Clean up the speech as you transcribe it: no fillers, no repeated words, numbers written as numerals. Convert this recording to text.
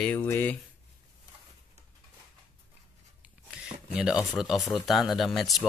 Ini ada off-road-off-roadan, ada Matchbox.